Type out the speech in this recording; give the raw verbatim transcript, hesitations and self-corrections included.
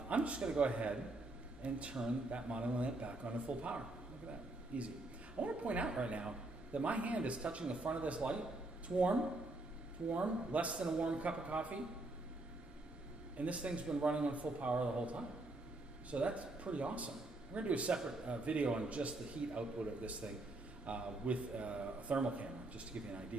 I'm just gonna go ahead and turn that monolamp back on to full power. Look at that, easy. I wanna point out right now that my hand is touching the front of this light. It's warm, it's warm, less than a warm cup of coffee. And this thing's been running on full power the whole time. So that's pretty awesome. We're gonna do a separate uh, video on just the heat output of this thing uh, with uh, a thermal camera, just to give you an idea.